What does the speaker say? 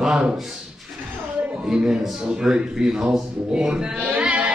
Bibles. Amen. It's so great to be in the house of the Lord.